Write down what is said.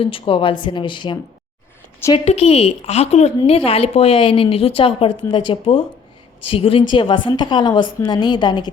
గుర్తుంచుకోవాల్సిన విషయం. చెట్టుకి ఆకులన్నీ రాలిపోయాయని నిరుత్సాహపడుతుందా చెప్పు? చిగురించే వసంతకాలం వస్తుందని దానికి.